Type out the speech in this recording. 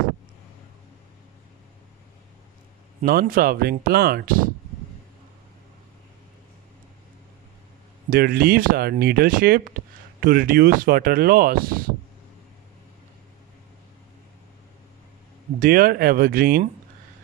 Non-flowering plants. Their leaves are needle-shaped to reduce water loss. They are evergreen.